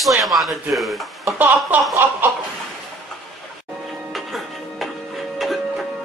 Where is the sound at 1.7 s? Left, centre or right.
Centre.